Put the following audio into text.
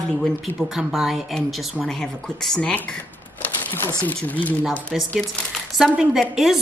When people come by and just want to have a quick snack. People seem to really love biscuits. Something that is